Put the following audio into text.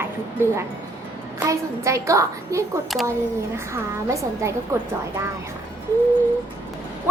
ทุกเดือน ใครสนใจก็เรียกกดจอยเลยนะคะ ไม่สนใจก็กดจอยได้ค่ะ